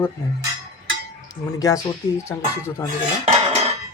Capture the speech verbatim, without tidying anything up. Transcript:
होत नाही, म्हणजे गॅसवरती चांगलं शिजवतो आम्ही त्याला.